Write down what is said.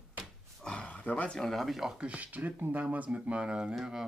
Ach, da weiß ich auch, da habe ich auch gestritten damals mit meiner Lehrerin.